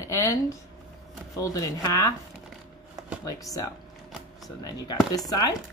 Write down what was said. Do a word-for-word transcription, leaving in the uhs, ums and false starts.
End, fold it in half, like so. So then you got this side.